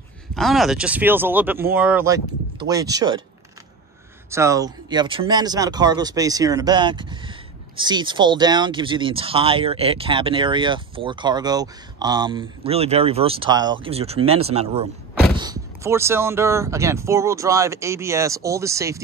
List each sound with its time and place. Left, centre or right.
0.3 s speech: centre
4.3 s speech: centre